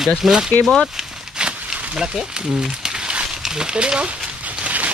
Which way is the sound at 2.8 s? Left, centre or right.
Right.